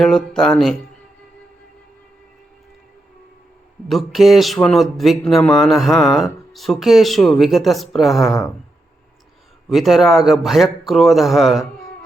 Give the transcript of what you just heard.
ಹೇಳುತ್ತಾನೆ. ದುಃಖೇಷ್ವನುದ್ವಿಗ್ನಮಾನಃ ಸುಖೇಶು ವಿಗತಸ್ಪೃಹಃ ವಿತರಾಗ ಭಯಕ್ರೋಧಃ.